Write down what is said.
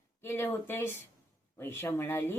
केले होतेस? वैश्या म्हणाली.